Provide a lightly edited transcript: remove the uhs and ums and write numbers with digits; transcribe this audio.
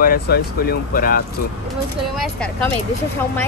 Agora é só escolher um prato. Eu vou escolher o mais caro. Calma aí, deixa eu achar o mais